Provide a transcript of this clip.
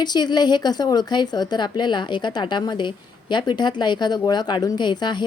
पीठ शिजलं हे कसं ओळखायचं, तर आपल्याला एका ताटामध्ये या पिठातला एखादा गोळा काढून घ्यायचा आहे.